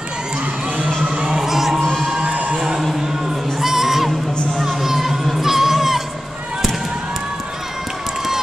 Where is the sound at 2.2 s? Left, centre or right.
Right.